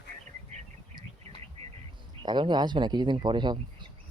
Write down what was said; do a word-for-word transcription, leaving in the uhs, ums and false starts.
এখন কি আসবে না, কিছুদিন পরে সব।